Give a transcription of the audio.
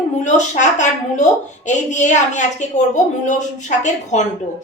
মূলো শাক আর মূলো এই দিয়ে আমি আজকে করব মূলো শাকের ঘন্ট।